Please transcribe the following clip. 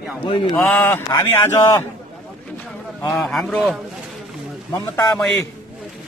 हामी आज हाम्रो ममतामयी।